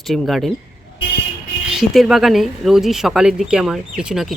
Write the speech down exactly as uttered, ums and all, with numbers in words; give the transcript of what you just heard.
Stream garden. শীতের বাগানে রোজই সকালের দিকে আমার কিছু না কিছু।